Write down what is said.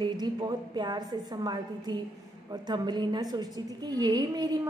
Lady बहुत प्यार से संभालती थी और थम्बलीना सोचती थी कि यही मेरी।